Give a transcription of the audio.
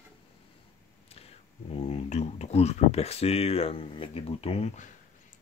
Du coup, je peux percer, mettre des boutons.